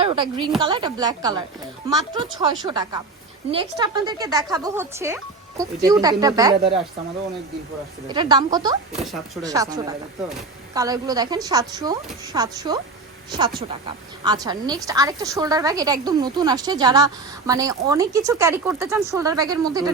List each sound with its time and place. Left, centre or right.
0.0 s a woman's voice: centre
8.0 s a woman's voice: centre
8.9 s speech: centre
9.4 s a woman's voice: centre
14.3 s a woman's voice: centre